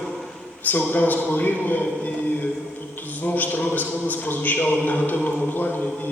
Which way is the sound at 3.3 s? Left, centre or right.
Left.